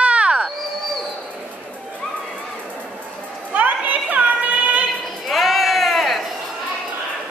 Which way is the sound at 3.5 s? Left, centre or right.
Right.